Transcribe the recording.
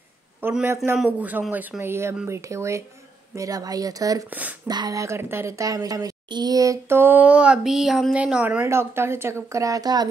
और मैं अपना मुंह घुसाऊंगा इसमें। ये हम बैठे हुए, मेरा भाई अथर भाई भाई करता रहता है हमेशा। ये तो अभी हमने नॉर्मल डॉक्टर से चेकअप कराया था। अभी।